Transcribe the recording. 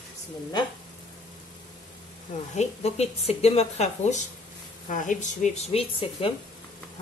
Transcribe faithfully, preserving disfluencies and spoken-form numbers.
بسم الله. ها هي دوك يتسقم، ما تخافوش. ها هي بشوي بشوي تسقم.